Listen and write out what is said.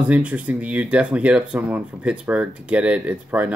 Interesting to you, definitely hit up someone from Pittsburgh to get it. It's probably